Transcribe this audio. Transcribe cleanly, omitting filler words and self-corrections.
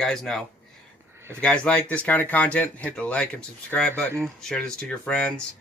Guys know. If you guys like this kind of content, hit the like and subscribe button. Share this to your friends.